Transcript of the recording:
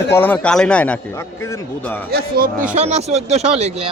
কলমের কালি নাই নাকি? 2400 না 1400 লেগে।